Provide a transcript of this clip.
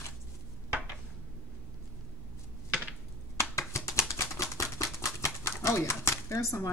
Oh yeah, there's some